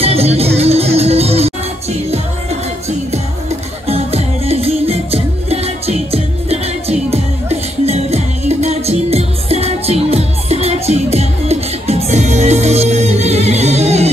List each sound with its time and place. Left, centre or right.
0.0 s music: right